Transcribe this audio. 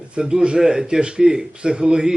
Це дуже тяжкий психологічний.